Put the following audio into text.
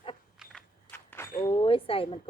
โอ้ยใส่มัน